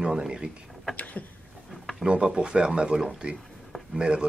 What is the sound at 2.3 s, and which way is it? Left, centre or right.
Speech, right.